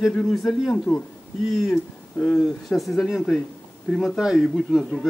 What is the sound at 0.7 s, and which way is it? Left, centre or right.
Speech, left.